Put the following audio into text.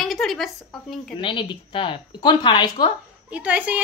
थोड़ी बस ओपनिंग कर। नहीं नहीं दिखता है। कौन फाड़ा इसको? ये तो ऐसे ही।